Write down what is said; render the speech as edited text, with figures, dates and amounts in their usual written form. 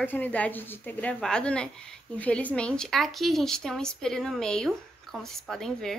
Oportunidade de ter gravado, né? Infelizmente. Aqui a gente tem um espelho no meio, como vocês podem ver.